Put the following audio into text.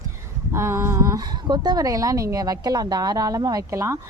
கொத்தவரையெல்லாம் நீங்கள் வைக்கலாம், தாராளமாக வைக்கலாம்.